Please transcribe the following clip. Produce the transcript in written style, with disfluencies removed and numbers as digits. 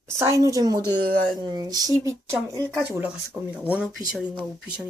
사이노젠 모드 한 12.1까지 올라갔을 겁니다. 1 오피셜인가 오피셜.